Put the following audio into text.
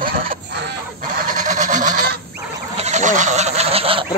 Ой.